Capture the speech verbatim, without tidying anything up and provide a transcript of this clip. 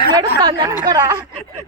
ఏడుస్తాను అనుకోరా.